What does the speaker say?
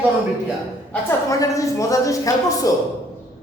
ত্বরণ বিক্রিয়া। আচ্ছা, তোমাকে একটা জিনিস মজার জিনিস খেয়াল করছো?